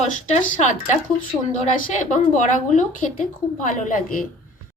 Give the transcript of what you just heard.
রসটার স্বাদটা খুব সুন্দর আসে এবং বড়াগুলো খেতে খুব ভালো লাগে।